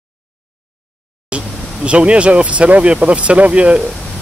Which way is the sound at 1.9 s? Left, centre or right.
Right.